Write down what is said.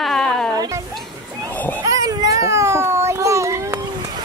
Oh no!